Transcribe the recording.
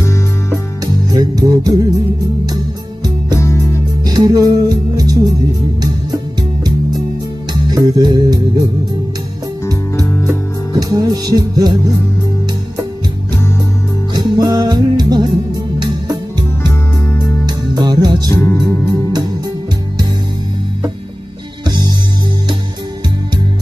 행복을 빌어주니 그대여 가신다는 그 말만은 말아주.